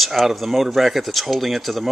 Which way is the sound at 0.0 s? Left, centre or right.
Centre.